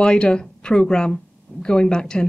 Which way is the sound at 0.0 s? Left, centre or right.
Centre.